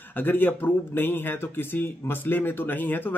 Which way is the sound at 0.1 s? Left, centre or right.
Left.